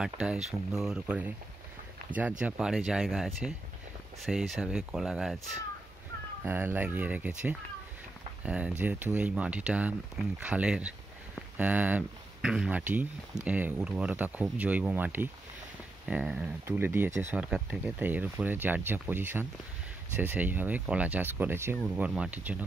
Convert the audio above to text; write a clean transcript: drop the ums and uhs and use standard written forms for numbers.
পাড়টায় সুন্দর করে যার যা পাড়ে জায়গা আছে সেই হিসাবে কলা গাছ লাগিয়ে রেখেছে। যেহেতু এই মাটিটা খালের মাটি, উর্বরতা খুব জৈব মাটি তুলে দিয়েছে সরকার থেকে, তাই এর উপরে যার যা পজিশান সে সেইভাবে কলা চাষ করেছে। উর্বর মাটির জন্য।